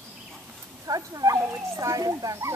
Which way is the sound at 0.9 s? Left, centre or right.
Right.